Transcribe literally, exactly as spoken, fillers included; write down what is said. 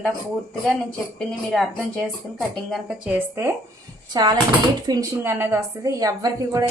పూర్తిగా నేను చెప్పింది మీరు అర్థం చేసుకుని కటింగ్ కనుక చేస్తే చాలా నీట్ ఫినిషింగ్ అనేది వస్తుంది. ఎవరికి కూడా.